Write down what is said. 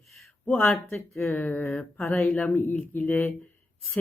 Bu artık parayla mı ilgili,